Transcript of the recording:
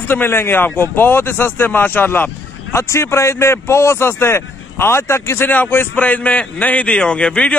मिलेंगे आपको बहुत ही सस्ते माशाल्लाह, अच्छी प्राइस में, बहुत सस्ते। आज तक किसी ने आपको इस प्राइस में नहीं दिए होंगे। वीडियो।